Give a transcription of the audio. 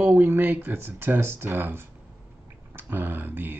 We make that's a test of the